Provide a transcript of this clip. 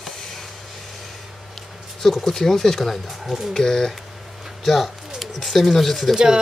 そうか、こっち4000しかないんだ。オッケー。じゃあ、うつせみの術で。じゃ。